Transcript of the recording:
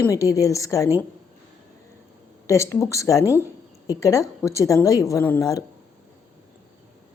Materials కానీ, text books కానీ ఇక్కడ ఉచితంగా ఇవ్వనున్నారు.